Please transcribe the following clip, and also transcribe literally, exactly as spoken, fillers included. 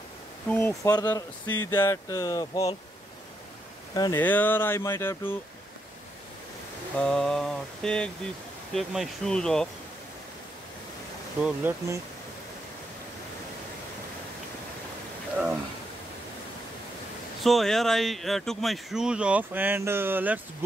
To further see that uh, fall. And here I might have to uh, take this, take my shoes off. So let me. Uh, so here I uh, took my shoes off and uh, let's go.